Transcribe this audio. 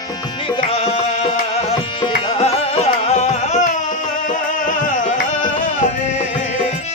निगाह।